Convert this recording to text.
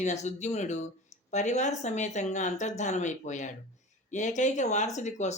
సుద్యుమ్నుడు పరివార సమేతంగా అంతర్ధానమైపోయాడు. ఏకైక వారసుడి కోసం.